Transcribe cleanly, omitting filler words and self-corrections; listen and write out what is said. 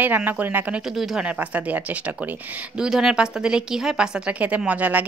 রান্না করি না কেন একটু দুই ধরনের পাস্তা দেওয়ার চেষ্টা করি। দুই ধরনের পাস্তা দিলে কি হয়, পাস্তাটা খেতে মজা লাগে।